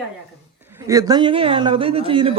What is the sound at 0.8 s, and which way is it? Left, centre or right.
A man's voice, centre.